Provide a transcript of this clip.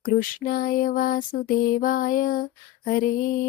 કૃષ્ણાય વાસુદેવાય હરે.